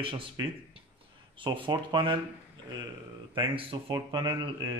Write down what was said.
Speed. So fourth panel, thanks to fourth panel,